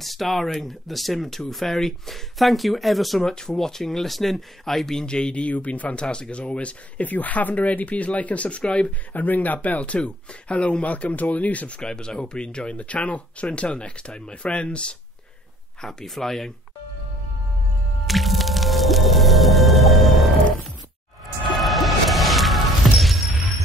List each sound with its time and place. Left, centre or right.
0.0 s speech: centre
3.2 s speech: centre
5.0 s speech: left
5.3 s speech: left
6.0 s speech: left
7.0 s speech: left
9.1 s speech: left
9.8 s speech: left
11.8 s speech: left
12.7 s speech: left
15.8 s speech: centre
18.0 s music: centre
21.6 s music: centre